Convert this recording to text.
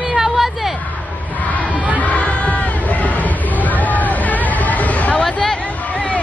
How was it? How was it?